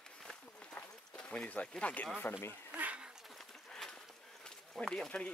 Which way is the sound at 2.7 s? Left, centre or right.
Right.